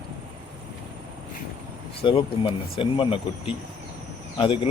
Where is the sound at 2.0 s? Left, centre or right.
Centre.